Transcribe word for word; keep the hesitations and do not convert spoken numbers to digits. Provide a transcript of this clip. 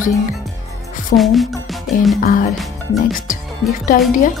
Using foam in our next gift idea.